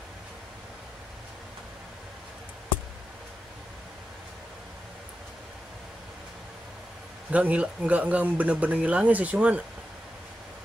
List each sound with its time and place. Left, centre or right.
7.2 s speech: centre